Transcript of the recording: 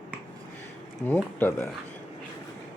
মুখটা দেখ।